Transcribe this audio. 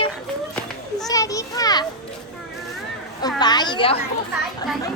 สวัสดีค่ะ ฟ้าอีกแล้ว